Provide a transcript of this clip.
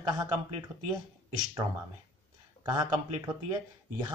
कहाँ कंप्लीट होती है? स्ट्रोमा में। कहाँ कंप्लीट होती है? यहाँ।